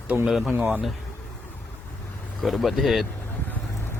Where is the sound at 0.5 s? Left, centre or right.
Right.